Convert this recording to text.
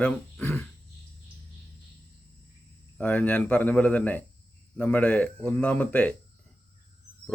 ഞാൻ പറഞ്ഞ പോലെ തന്നെ നമ്മുടെ ഒന്നാമത്തെ.